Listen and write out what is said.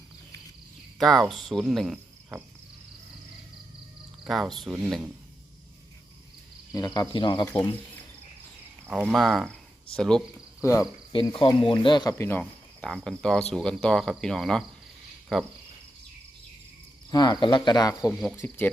901 ครับ 901 นี่แหละครับพี่น้องครับผม เอามาสรุปเพื่อเป็นข้อมูลเด้อครับพี่น้อง ตามกันต่อสู่กันต่อครับพี่น้องเนาะครับ 5 กรกฎาคม 67